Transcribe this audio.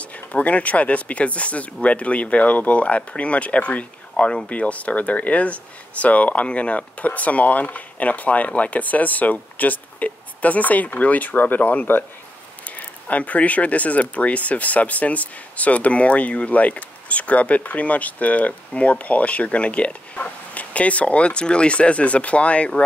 But we're going to try this because this is readily available at pretty much every automobile store there is. So I'm going to put some on and apply it like it says. So just, it doesn't say really to rub it on, but I'm pretty sure this is abrasive substance. So the more you like scrub it, pretty much the more polish you're going to get. Okay, so all it really says is apply, rub.